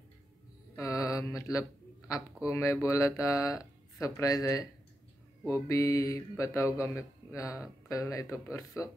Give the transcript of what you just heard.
मतलब आपको मैं बोला था सरप्राइज़ है, वो भी बताऊंगा मैं कल नहीं तो परसों।